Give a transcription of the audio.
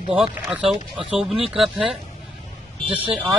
बहुत अशोभनीकृत है, जिससे आज।